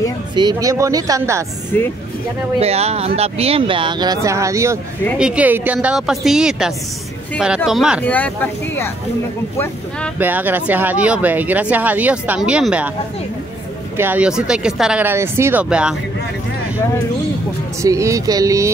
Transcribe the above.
Sí, bien bonita andás. Sí. Vea, andás bien, vea, gracias a Dios. Sí. ¿Y qué? ¿Y te han dado pastillitas para tomar? Cantidad de pastillas, y me compuesto. Vea, gracias a Dios, vea, y gracias a Dios también, vea. Que a Diosito hay que estar agradecido, vea. Es el único. Sí, qué lindo.